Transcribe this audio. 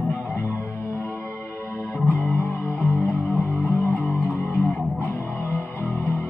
(no speech)